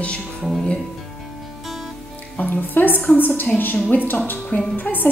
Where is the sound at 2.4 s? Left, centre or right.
Left.